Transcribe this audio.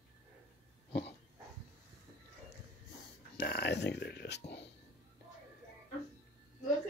Nah, I think they're just... Look.